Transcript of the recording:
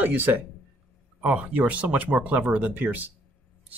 You say? Oh, you are so much more cleverer than Pearce.